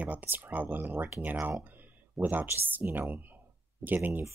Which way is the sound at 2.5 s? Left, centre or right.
Right.